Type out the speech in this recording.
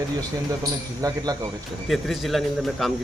દિવસની અંદર તમે જિલ્લા કેટલા કવરેજ કર્યા? 33 જિલ્લાની અંદર મેં કામગીરી.